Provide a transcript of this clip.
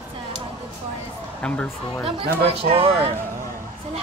Sa Haunted Forest. Number 4. Number 4. Sa